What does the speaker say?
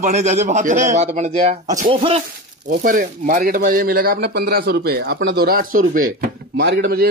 बने जैसे बात है, बात बन जाए। अच्छा, ऑफर है, ऑफर है। मार्केट में ये मिलेगा अपने 1500 रुपए, अपना दो 800 रुपए। मार्केट में ये।